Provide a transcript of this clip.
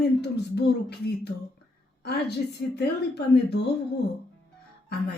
Моментом збору квіток, адже цвіте липа недовго, а на